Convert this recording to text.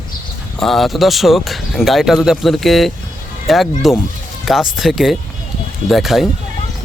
তো দর্শক, গাড়িটা যদি আপনাদেরকে একদম কাছ থেকে দেখাই।